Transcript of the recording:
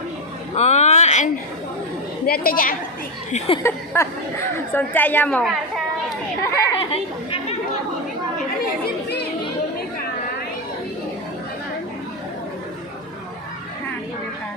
อ๋อ อัน เดี๋ยวจะยา สนใจยาหม่อง